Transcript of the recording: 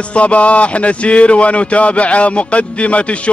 الصباح نسير ونتابع مقدمة الشوط.